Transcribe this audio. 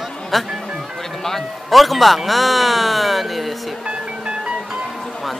Hah? Di Kembangan. Oh, Kembangan. Iya, sip.